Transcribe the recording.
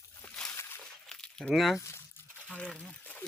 ഇറങ്ങാ. ഇറങ്ങാ.